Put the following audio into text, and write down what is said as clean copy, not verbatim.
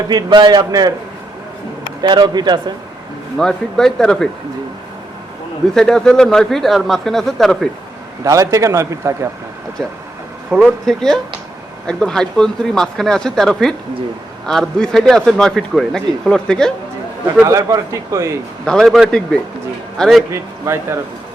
Feet by আপনার 13 fit আছে। 9 feet by 13 fit. জি। দুই সাইডে আছে হলো 9 ফিট আর মাঝখানে আছে 13 ফিট। ঢালাই থেকে 9 ফিট থাকে আপনার। আচ্ছা, ফ্লোর থেকে একদম হাইট পর্যন্ত মাঝখানে আছে 13 ফিট। জি। আর দুই সাইডে আছে 9 ফিট করে নাকি ফ্লোর থেকে? ঢালার পরে ঠিক এই ঢালাই পরে টিকবে। জি। আর এই feet by 13 fit.